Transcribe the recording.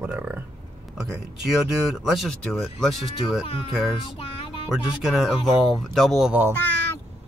Whatever. Okay, Geodude, let's just do it. Let's just do it. Who cares? We're just gonna evolve, double evolve.